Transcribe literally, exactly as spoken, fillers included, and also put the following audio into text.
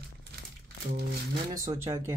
तो मैंने सोचा कि।